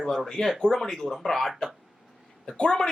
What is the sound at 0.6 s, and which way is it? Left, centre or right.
Speech, centre.